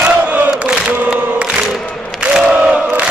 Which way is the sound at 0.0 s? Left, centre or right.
Right.